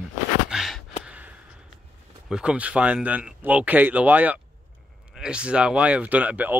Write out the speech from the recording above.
We've come to find and locate the wire. This is our wire. We've done it a bit old.